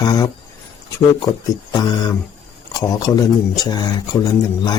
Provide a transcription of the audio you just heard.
ครับ ช่วยกดติดตาม ขอคนละหนึ่งแชร์ คนละหนึ่งไล